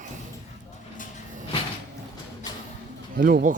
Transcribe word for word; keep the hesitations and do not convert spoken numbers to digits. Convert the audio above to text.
ให้ลูกบ่